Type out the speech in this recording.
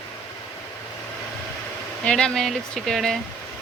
എവിടെ അമ്മേനെ ലിപ്സ്റ്റിക് എവിടെ?